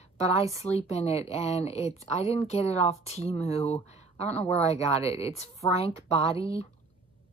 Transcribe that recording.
But I sleep in it, and I didn't get it off Temu. I don't know where I got it. It's Frank Body.